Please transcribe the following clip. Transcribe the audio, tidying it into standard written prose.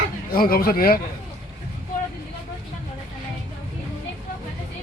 এখন গামোচা দিয়া।